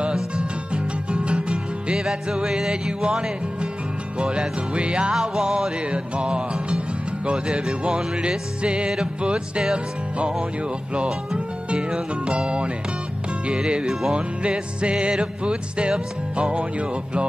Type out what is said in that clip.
If that's the way that you want it, well, that's the way I want it more. 'Cause there'll be one less set of footsteps on your floor in the morning. Yeah, there'll be one less set of footsteps on your floor.